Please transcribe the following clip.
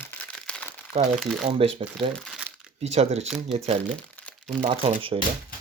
Gayet iyi. 15 metre bir çadır için yeterli. Bunu da atalım şöyle.